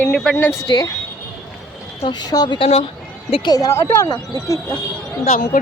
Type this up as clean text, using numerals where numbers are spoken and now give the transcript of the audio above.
Independence day তো সব এখানে দেখি, দাঁড়াও, এটা না দেখি দাম।